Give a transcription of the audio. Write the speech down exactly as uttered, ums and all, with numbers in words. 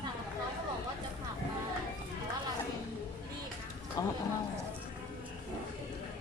เขาก็บอกว่าจะฝากมาแต่ว่าเรารีบ อ๋ออ๋อ